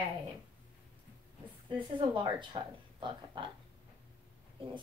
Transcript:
This is a large hood. Look at that. Can you